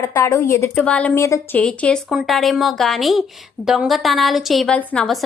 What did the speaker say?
పడతాడు, ఎదుటి వాళ్ళ మీద చేయి చేసుకుంటాడేమో కానీ దొంగతనాలు చేయవలసిన అవసరం.